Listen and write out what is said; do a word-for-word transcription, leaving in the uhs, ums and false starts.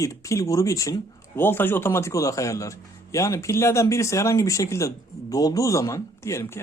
Bir pil grubu için voltajı otomatik olarak ayarlar. Yani pillerden birisi herhangi bir şekilde dolduğu zaman, diyelim ki.